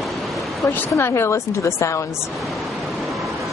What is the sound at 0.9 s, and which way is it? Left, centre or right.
A woman's voice, left.